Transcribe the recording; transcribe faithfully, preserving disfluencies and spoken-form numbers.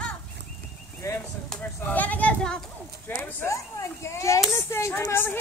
Jameson, come here, son. Gotta go, Tom. Jameson. Jameson, come over here.